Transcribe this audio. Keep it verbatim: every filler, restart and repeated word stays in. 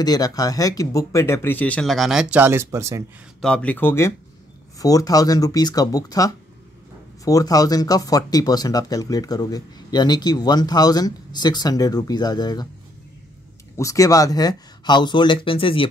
दे रखा है कि बुक पे डेप्रिसिएशन लगाना है चालीस परसेंट, तो आप लिखोगे four thousand rupees का बुक था, फोर थाउजेंड का फोर्टी परसेंट आप कैलकुलेट करोगे, यानी कि one thousand six hundred rupees आ जाएगा। उसके बाद है house hold expenses, ये।